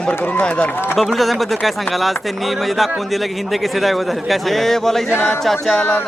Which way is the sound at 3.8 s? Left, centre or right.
Centre.